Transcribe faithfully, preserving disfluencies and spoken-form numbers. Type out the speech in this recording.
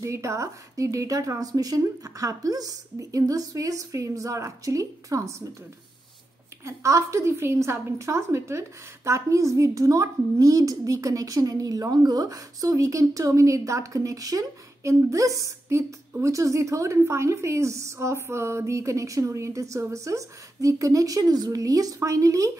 Data, the data transmission happens. In this phase, frames are actually transmitted. And after the frames have been transmitted, that means we do not need the connection any longer. So we can terminate that connection. In this, the, which is the third and final phase of uh, the connection oriented services, the connection is released finally.